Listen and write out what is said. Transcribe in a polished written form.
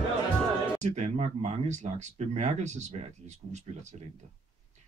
I Danmark mange slags bemærkelsesværdige skuespillertalenter.